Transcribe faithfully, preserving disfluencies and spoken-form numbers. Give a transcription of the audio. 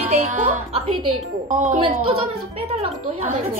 돼 있고 앞에 돼 있고. 어. 그러면 또 전화해서 빼달라고 또 해야 되고.